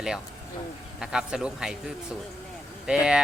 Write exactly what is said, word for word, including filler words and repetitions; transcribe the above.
แล้ว นะครับ สรุปให้คือสูตร แต่